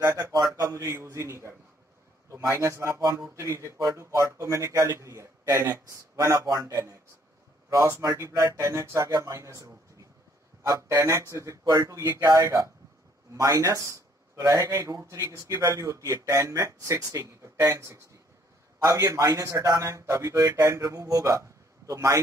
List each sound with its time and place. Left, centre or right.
0.0 s speech: right
0.5 s a sound: right
0.9 s speech: right
6.4 s speech: right
7.7 s speech: right
10.7 s speech: right
12.2 s speech: right
13.3 s a man's voice: right